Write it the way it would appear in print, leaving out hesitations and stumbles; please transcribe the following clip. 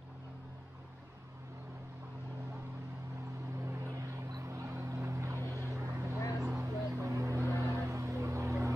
Ya, sesuai.